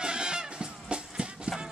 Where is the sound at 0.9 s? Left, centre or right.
Right.